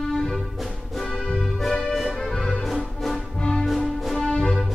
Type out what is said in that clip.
(no speech)